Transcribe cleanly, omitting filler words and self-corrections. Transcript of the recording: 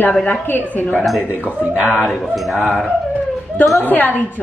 La verdad es que se nota. De cocinar, de cocinar. Todo se ha dicho.